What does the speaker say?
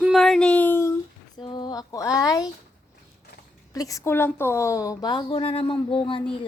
Morning! So, ako ay flex ko lang to. Oh. Bago na namang bunga nila.